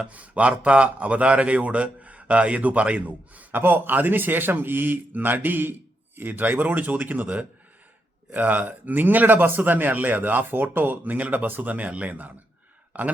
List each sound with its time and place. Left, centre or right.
0.0 s speech: right
3.5 s speech: right